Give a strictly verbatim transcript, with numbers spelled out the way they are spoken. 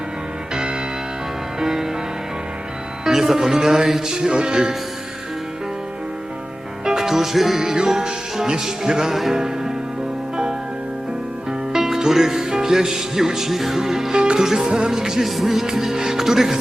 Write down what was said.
Nie zapominajcie o tych, którzy już nie śpiewają, których pieśni ucichły, którzy sami gdzieś znikli, których